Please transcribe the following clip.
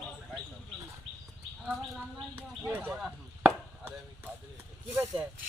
কি হয়েছে? কি হয়েছে?